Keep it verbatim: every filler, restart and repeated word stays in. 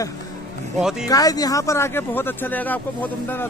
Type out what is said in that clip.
बहुत ही गाइस यहाँ पर आके बहुत अच्छा लगेगा आपको, बहुत उम्दा।